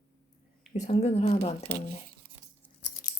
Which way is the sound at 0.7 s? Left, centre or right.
Left.